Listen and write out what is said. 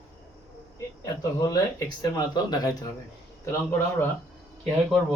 এত হলে এক্স এর মান এত দেখাইতে হবে। তাহলে অঙ্কটা আমরা কীভাবে করবো?